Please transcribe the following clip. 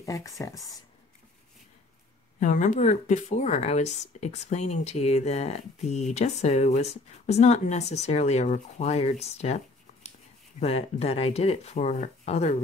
Excess. Now remember before I was explaining to you that the gesso was not necessarily a required step, but that I did it for other